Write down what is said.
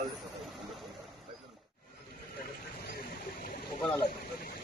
Open.